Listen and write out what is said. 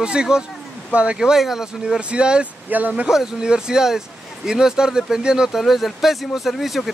Hijos para que vayan a las universidades y a las mejores universidades y no estar dependiendo tal vez del pésimo servicio que